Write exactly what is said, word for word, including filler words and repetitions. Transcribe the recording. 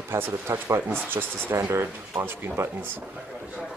Capacitive touch buttons, just the standard on-screen buttons.